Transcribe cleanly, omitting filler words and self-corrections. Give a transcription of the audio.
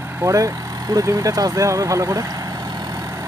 পরে পুরো জমিটা চাষ দেওয়া হবে ভালো করে।